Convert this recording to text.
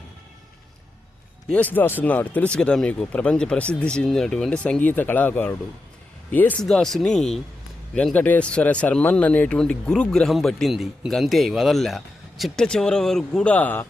యేసుదాసు ఉన్నాడు, తెలుసు కదా మీకు, ప్రపంచ ప్రసిద్ధి చెందినటువంటి సంగీత కళాకారుడు. యేసుదాసుని వెంకటేశ్వర శర్మన్ అనేటువంటి గురుగ్రహం పట్టింది. ఇంకంతే, వదల్లా. చిట్ట చివరి వరకు కూడా.